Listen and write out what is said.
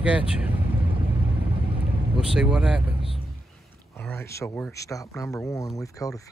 At you. We'll see what happens. All right, so we're at stop number one. We've caught a